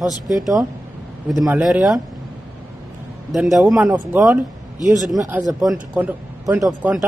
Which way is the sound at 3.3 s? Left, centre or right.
Centre.